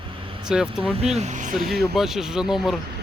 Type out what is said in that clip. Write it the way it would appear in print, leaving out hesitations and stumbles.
Цей автомобіль. Сергію, бачиш, вже номер.